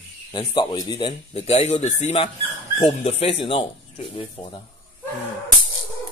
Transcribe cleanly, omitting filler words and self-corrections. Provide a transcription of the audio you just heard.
Then stop already. Then the guy go to see ma, boom the face, straight away fall down.